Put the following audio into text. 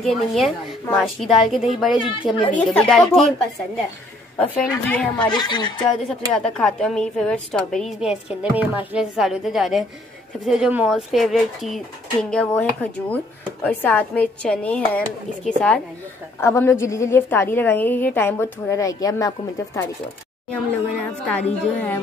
के नहीं है, माश की दाल के दही बड़े जिनकी हमने वीडियो भी डाली थी, पसंद है। और फ्रेंड्स ये हमारी फ्रूट चाट जो सबसे ज़्यादा खाते हैं, मेरी फेवरेट स्ट्रॉबेरीज भी हैं इसके अंदर। मेरे माशाल्लाह से सारे होते जा रहे हैं। सबसे जो मोस्ट फेवरेट चीज़ थिंग है वो है खजूर, और साथ में चने हैं इसके साथ। अब हम लोग जल्दी जल्दी अफ्तारी लगाएंगे, ये टाइम बहुत थोड़ा रह गया। अब मैं आपको मिलती हूँ अफ्तारी के वक्त। हम लोगों ने अफ्तारी जो है।